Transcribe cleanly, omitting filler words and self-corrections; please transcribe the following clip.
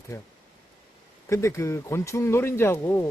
같아요. 근데 그 곤충 노린재하고